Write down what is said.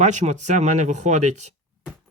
Бачимо, це в мене виходить.